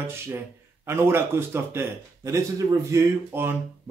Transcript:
To share, and all that good stuff there. Now this is a review on